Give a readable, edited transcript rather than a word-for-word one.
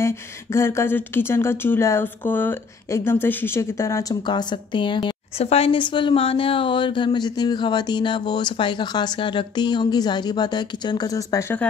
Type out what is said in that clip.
घर का जो किचन का चूल्हा है उसको एकदम से शीशे की तरह चमका सकते हैं। सफाई निस्फ़ुल ईमान है और घर में जितनी भी ख़वातीन हैं वो सफाई का ख़ास ख्याल रखती ही होंगी। ज़ाहिर बात है किचन का जो स्पेशल ख्याल।